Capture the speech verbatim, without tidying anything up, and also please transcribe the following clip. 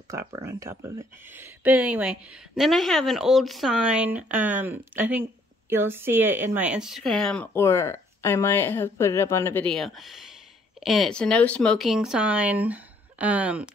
Copper on top of it. But anyway, then I have an old sign. Um, I think you'll see it in my Instagram, or I might have put it up on a video. And it's a no smoking sign. Um,